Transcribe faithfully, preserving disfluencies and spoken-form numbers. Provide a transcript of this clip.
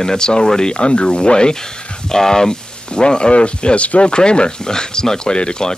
And that's already underway. Um, Ron, or, yes, Phil Kramer. It's not quite eight o'clock.